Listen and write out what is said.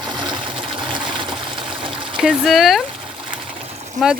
Kızım.